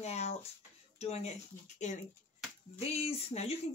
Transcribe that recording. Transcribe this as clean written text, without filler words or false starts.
Out, doing it in these. Now you can